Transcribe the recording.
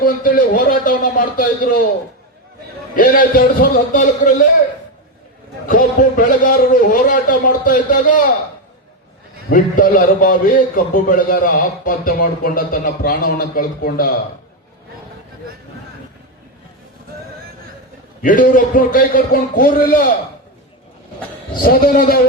ಅಂತೇಳಿ ಹೋರಾಟವನ್ನ ಮಾಡ್ತಾ ಇದ್ರು. ಏನಾಯ್ತು 2014ರಲ್ಲಿ? ಕಬ್ಬು ಬೆಳೆಗಾರರು ಹೋರಾಟ ಮಾಡ್ತಾ ಇದ್ದಾಗ ವಿಠಲ್ ಅರಬಾವಿ ಕಬ್ಬು ಬೆಳೆಗಾರ ಆತ್ಮಹತ್ಯೆ ಮಾಡಿಕೊಂಡ, ತನ್ನ ಪ್ರಾಣವನ್ನ ಕಳೆದುಕೊಂಡ. ಯಡಿಯೂರಪ್ಪನವ್ರು ಕೈ ಕಟ್ಕೊಂಡು ಕೂರ್ಲಿಲ್ಲ. ಸದನದ.